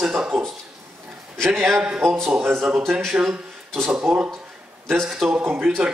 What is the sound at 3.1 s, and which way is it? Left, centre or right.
Speech, centre.